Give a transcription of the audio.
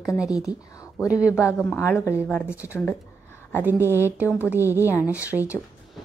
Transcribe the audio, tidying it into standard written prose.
രീതി ഒരു വിഭാഗം ആളുകളിൽ വർദ്ധിച്ചിട്ടുണ്ട്. അതിന്റെ ഏറ്റവും പുതിയ ഇരയാണ് ശ്രീജു.